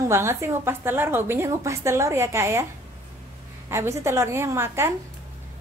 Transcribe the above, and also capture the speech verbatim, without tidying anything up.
Banget sih ngupas telur, hobinya ngupas telur ya kak ya. Habis itu telurnya yang makan.